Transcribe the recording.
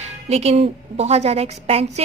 लेकिन बहुत ज़्यादा एक्सपेंसिव।